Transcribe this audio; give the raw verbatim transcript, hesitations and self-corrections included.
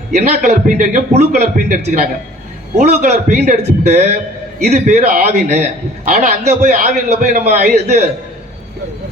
என்ன colour paint அடிக்க? Blue colour paint அடிச்சுக்கிறாங்க. Blue colour paint அடிச்சுப்புட்டு இது பேர் ஆவின்னு. ஆனால் அங்கே போய் ஆவின்ல போய் நம்ம ஐ- இது.